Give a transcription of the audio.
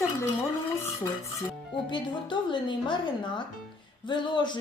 В лимонному соці. У підготовлений маринад виложую.